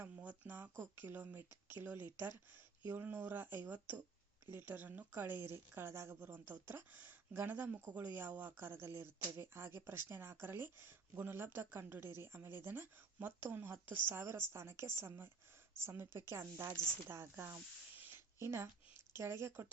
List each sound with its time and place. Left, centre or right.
0.2 s speech: right